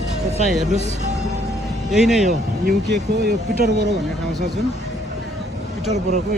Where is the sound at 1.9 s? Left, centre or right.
Centre.